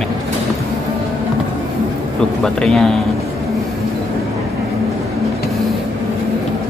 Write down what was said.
Tuh baterainya.